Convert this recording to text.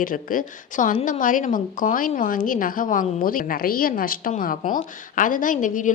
இருக்குது. ஸோ அந்த மாதிரி நம்ம காயின் வாங்கி நகை வாங்கும்போது நிறைய நஷ்டம் ஆகும். அதை தான் இந்த வீடியோ.